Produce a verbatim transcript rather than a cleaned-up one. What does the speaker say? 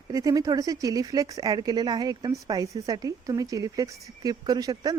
तर इथे मी थोडेसे chilli flakes add केलेलं आहे एकदम स्पायसीसाठी. तुम्ही chilli flakes skip करू शकता.